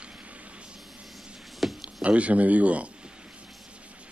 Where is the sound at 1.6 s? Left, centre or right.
Centre.